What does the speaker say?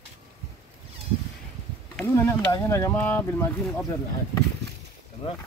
خلونا نعمل عجينه يا جماعة بالمعجون الأبيض العادي. تمام.